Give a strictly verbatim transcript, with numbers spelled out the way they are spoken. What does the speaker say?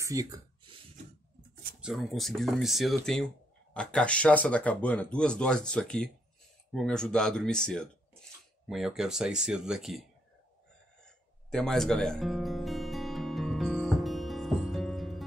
Fica. Se eu não conseguir dormir cedo, eu tenho a cachaça da cabana, duas doses disso aqui vão me ajudar a dormir cedo. Amanhã eu quero sair cedo daqui. Até mais, galera.